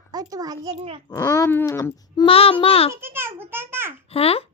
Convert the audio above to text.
মা মা। হ্যাঁ।